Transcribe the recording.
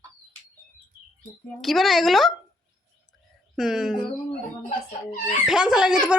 কি বানায় এগুলো? ফ্যান চালাই নিতে পারবো।